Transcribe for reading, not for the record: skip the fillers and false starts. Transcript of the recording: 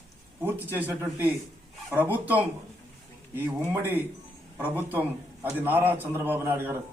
పూర్తి చేసినటువంటి ప్రభుత్వం ఈ ఉమ్మడి ప్రభుత్వం, అది నారా చంద్రబాబు నాయుడు గారు.